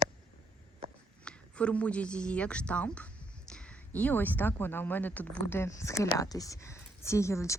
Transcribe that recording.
Формую її як штамб. І ось так вона у мене тут буде схилятись. Ці гілочки.